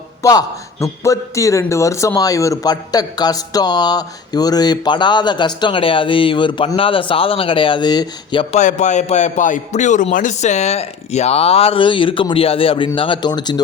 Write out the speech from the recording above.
அப்பா 32 வருஷமாக இவர் பட்ட கஷ்டம், இவர் படாத கஷ்டம் கிடையாது, இவர் பண்ணாத சாதனை கிடையாது. எப்பா எப்பா எப்பா எப்பா இப்படி ஒரு மனுஷன் யாரும் இருக்க முடியாது அப்படின்னு தாங்க தோணுச்சு. இந்த.